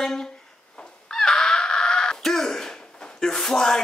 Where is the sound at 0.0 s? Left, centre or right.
Centre.